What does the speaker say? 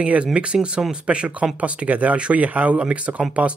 Here is mixing some special compost together. I'll show you how I mix the compost.